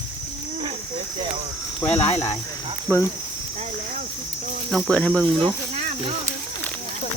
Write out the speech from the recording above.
แควหลายหลาย เบิ่ง ลองเปิดให้เบิ่งดู